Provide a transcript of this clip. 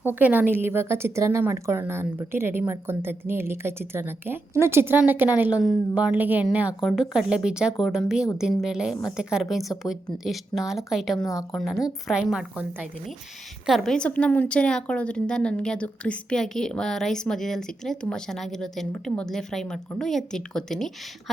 Okay, ನಾನು ಇಲ್ಲಿ ಇವಾಗ ಚಿತ್ರಾನ್ನ ಮಾಡ್ಕೊಳ್ಳೋಣ ಅಂದ್ಬಿಟ್ಟು ರೆಡಿ ಮಾಡ್ಕೊತಾ ಇದ್ದೀನಿ ಎಳ್ಳಿಕಾಯಿ ಚಿತ್ರಾನ್ನಕ್ಕೆ. ಇನ್ನು ಚಿತ್ರಾನ್ನಕ್ಕೆ ನಾನು ಇಲ್ಲೊಂದು ಬಾಣಲೆಗೆ ಎಣ್ಣೆ ಹಾಕ್ಕೊಂಡು ಕಡಲೆ ಬೀಜ, ಗೋಡಂಬಿ, ಉದ್ದಿನಬೇಳೆ ಮತ್ತು ಕರ್ಬೇವಿನ ಸೊಪ್ಪು ಇಷ್ಟು ನಾಲ್ಕು ಐಟಮ್ನು ಹಾಕ್ಕೊಂಡು ನಾನು ಫ್ರೈ ಮಾಡ್ಕೊತಾ ಇದ್ದೀನಿ. ಕರ್ಬೇವಿನ ಸೊಪ್ಪನ್ನ ಮುಂಚೆನೇ ಹಾಕೊಳ್ಳೋದ್ರಿಂದ ನನಗೆ ಅದು ಕ್ರಿಸ್ಪಿಯಾಗಿ ರೈಸ್ ಮಧ್ಯದಲ್ಲಿ ಸಿಕ್ಕರೆ ತುಂಬ ಚೆನ್ನಾಗಿರುತ್ತೆ ಅಂದ್ಬಿಟ್ಟು ಮೊದಲೇ ಫ್ರೈ ಮಾಡಿಕೊಂಡು ಎತ್ತಿಟ್ಕೋತೀನಿ.